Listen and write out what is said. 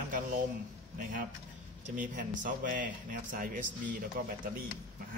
ำกันลมนะครับ จะมีแผ่นซอฟต์แวร์นะครับสาย USB แล้วก็แบตเตอรี่มาให้